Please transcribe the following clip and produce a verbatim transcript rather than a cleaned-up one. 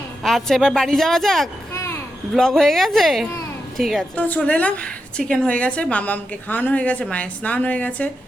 আচ্ছা, এবার বাড়ি যাওয়া যাক। ব্লগ হয়ে গেছে, ঠিক আছে। তো চলে এলাম, চিকেন হয়ে গেছে, মামামকে খাওয়ানো হয়ে গেছে, মায়ের স্নান হয়ে গেছে।